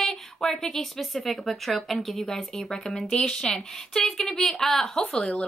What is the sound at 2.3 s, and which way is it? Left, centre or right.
A woman's voice, centre.